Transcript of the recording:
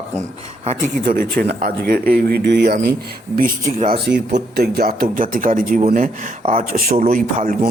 হ্যাঁ, ঠিকই ধরেছেন। আজকের এই ভিডিওই আমি বৃশ্চিক রাশির প্রত্যেক জাতক জাতিকার জীবনে আজ 16ই ফাল্গুন।